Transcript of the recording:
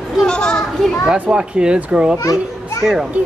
That's why kids grow up to scare them.